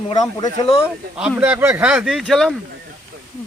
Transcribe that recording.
মোরাম পড়েছিল। আমরা একবার ঘাস দিয়েছিলাম।